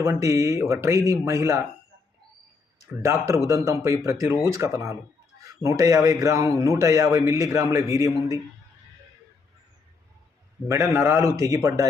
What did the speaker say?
ఒక ట్రైనీ మహిళ డాక్టర్ ఉదంతంపై ప్రతిరోజు కథనాలు. 150 మిల్లీగ్రాముల వీర్యం ఉంది, మెడ నరాలు తెగిపడ్డాయి.